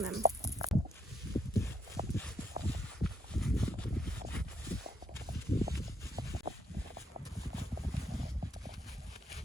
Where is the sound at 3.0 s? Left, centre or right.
Centre.